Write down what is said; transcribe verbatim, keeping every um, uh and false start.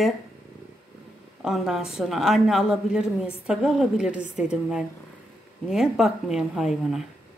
Ondan sonra anne alabilir miyiz? Tabii alabiliriz dedim ben. Niye bakmayayım hayvana?